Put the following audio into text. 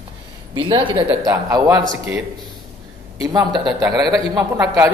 Bila kita datang awal sikit, imam tak datang. Kadang-kadang imam pun nakal.